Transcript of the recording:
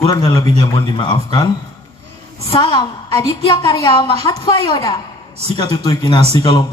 Kurang dan lebihnya mohon dimaafkan. Salam Aditya Karya Mahatva Yoda. Sikatutui kina sikalompo.